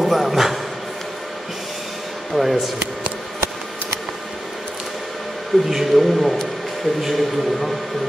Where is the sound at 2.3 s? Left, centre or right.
Centre.